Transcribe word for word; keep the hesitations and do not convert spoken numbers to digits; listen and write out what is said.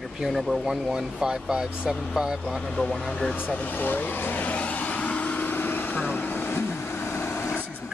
P O number one one five five seven five, lot number one hundred seven four eight. Colonel, excuse me.